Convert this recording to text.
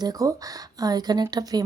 দেখো এখানে একটা।